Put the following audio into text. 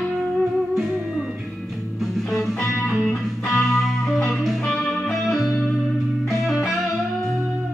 (no speech)